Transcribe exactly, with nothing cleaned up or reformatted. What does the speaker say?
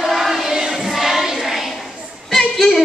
Thank you.